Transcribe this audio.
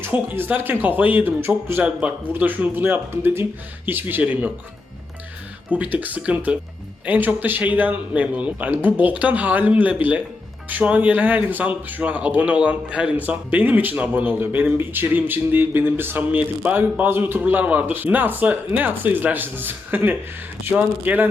Çok izlerken kafayı yedim. Çok güzel, bak burada şunu bunu yaptım dediğim hiçbir içeriğim yok. Bu bir tık sıkıntı. En çok da şeyden memnunum. Yani bu boktan halimle bile şu an gelen her insan, şu an abone olan her insan benim için abone oluyor. Benim bir içeriğim için değil, benim bir samimiyetim. Bazı YouTuber'lar vardır. Ne atsa ne atsa izlersiniz. Hani şu an gelen